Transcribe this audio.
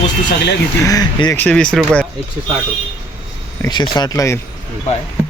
वस्तू सगळ्या घेतील. 120 रुपये. 160 रुपये. 160ला येईल. बाय.